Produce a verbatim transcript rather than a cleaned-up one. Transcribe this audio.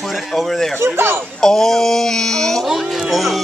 Put it over there. Om. Om.